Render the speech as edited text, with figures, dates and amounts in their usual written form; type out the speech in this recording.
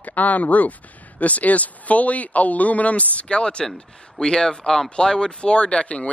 On roof. This is fully aluminum skeletoned. We have plywood floor decking.